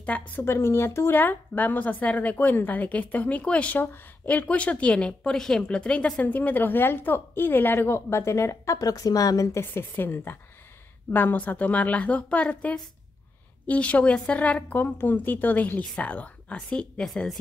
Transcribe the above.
Esta super miniatura, vamos a hacer de cuenta de que esto es mi cuello. El cuello tiene, por ejemplo, 30 centímetros de alto y de largo va a tener aproximadamente 60. Vamos a tomar las dos partes y yo voy a cerrar con puntito deslizado, así de sencillo.